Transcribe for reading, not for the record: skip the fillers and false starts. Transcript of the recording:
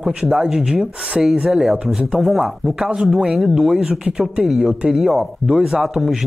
quantidade de 6 elétrons. Então vamos lá. No caso do N2, o que que eu teria? Eu teria, ó, dois átomos de